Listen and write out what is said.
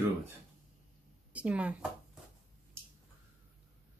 Снимаю.